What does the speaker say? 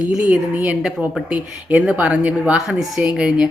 ചെയ്ത് നീ എന്റെ പ്രോപ്പർട്ടി എന്ന് പറഞ്ഞ് വിവാഹ നിശ്ചയം കഴിഞ്ഞ്.